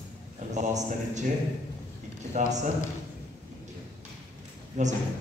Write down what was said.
Ildiz ostida nechi? 2 taqsim 2. Yozaman.